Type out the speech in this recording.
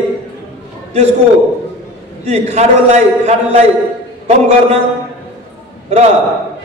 त्यसको ती खाडललाई कम गर्न र।